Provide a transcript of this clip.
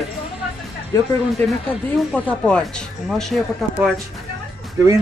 Eu perguntei, mas cadê um porta-pote? Eu não achei o porta-pote. Eu